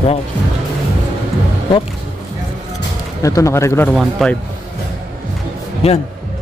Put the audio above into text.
Wow. Op. Ito naka-regular 1.5. Yan.